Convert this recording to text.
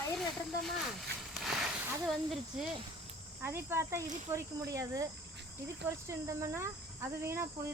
பயிர் நட்டிருந்தோமா, அது வந்துருச்சு. அதை பார்த்தா இது பொறிக்க முடியாது. இது பொறிச்சிட்டு இருந்தோம்னா அது வீணாக போயிடும்.